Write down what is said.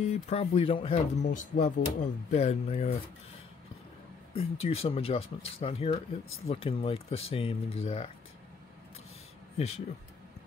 Probably don't have the most level of bed, and I gotta do some adjustments. Down here, it's looking like the same exact issue.